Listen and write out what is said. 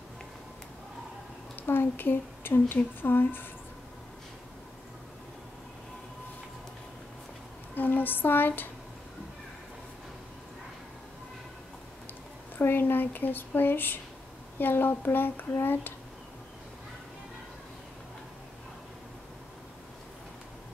Nike 25. On the side, 3 Nike swoosh, yellow, black, red.